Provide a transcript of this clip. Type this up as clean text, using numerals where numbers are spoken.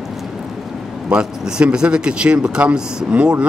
But the sympathetic chain becomes more